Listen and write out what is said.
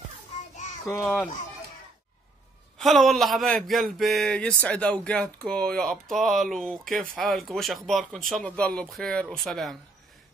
كل. هلا والله حبايب قلبي، يسعد أوقاتكم يا ابطال، وكيف حالكم وش أخباركم؟ ان شاء الله تضلوا بخير وسلامة.